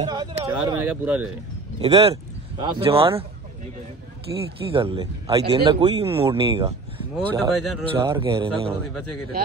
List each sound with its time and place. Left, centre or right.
0.0 s speech: centre
1.8 s speech: right
4.3 s speech: centre
6.0 s speech: centre
7.2 s speech: centre
8.1 s speech: centre